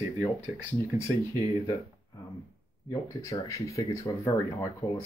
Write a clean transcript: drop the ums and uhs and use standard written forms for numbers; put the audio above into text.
Of the optics, and you can see here that the optics are actually figured to a very high quality.